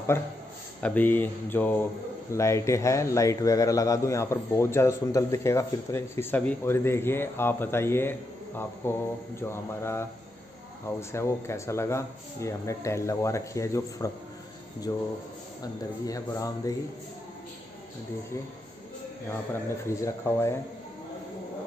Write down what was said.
पर अभी जो लाइटें है, लाइट वगैरह लगा दूँ यहाँ पर, बहुत ज़्यादा सुंदर दिखेगा फिर तो ये शीशा भी। और देखिए आप बताइए आपको जो हमारा हाउस है वो कैसा लगा। ये हमने टाइल लगवा रखी है जो अंदर की है बरामदे की। देखिए यहाँ पर हमने फ्रिज रखा हुआ है।